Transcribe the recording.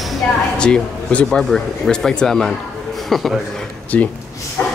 G, who's your barber? Respect to that man. G.